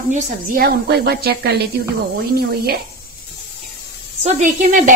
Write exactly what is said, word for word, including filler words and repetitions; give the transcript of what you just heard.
अपनी जो सब्जी है उनको एक बार चेक कर लेती हूँ कि वो हो ही नहीं हुई है। सो, देखिए मैं।